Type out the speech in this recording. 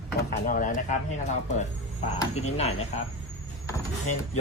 พอขันออกแล้วนะครับ ให้เราเปิดฝาขึ้นนิดหน่อยนะครับ ให้ย